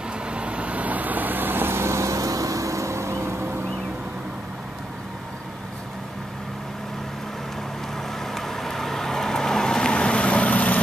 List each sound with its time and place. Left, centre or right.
0.3 s vehicle: right
8.2 s vehicle: centre; by 10.8 s left